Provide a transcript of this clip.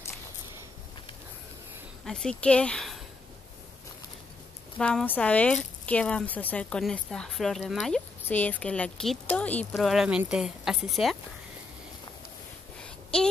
Así que vamos a ver qué vamos a hacer con esta flor de mayo. Si es que la quito, y probablemente así sea. Y